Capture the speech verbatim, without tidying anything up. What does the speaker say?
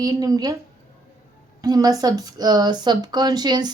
ನಿಮಗೆ ನಿಮ್ಮ subs subconscious.